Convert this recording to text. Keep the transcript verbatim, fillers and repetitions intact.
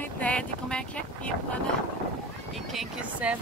Ideia de como é que é Pipa, né? E quem quiser.